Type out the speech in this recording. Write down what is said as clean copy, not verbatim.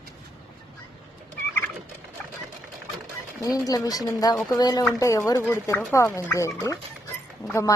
మీ ఇంట్లో మిషన్ ఉందా? ఒకవేళ ఉంటే ఎవరు కుడతారో కామెంట్ చేయండి. ఇంకా మా